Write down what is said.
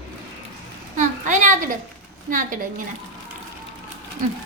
ആ, അതിനകത്തിട്, ഇതിനകത്തിട് ഇങ്ങനെ.